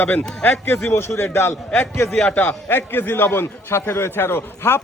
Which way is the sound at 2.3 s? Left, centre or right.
Left.